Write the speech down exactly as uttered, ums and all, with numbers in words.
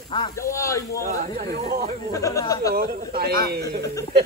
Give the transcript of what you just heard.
Jauh ai mua. Ya, ya, mua. Tay.